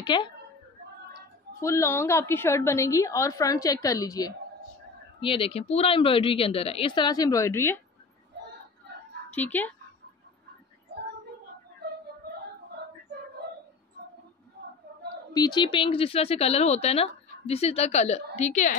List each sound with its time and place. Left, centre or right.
0.0 s a woman's voice: centre
9.3 s a woman's voice: centre
15.3 s speech: centre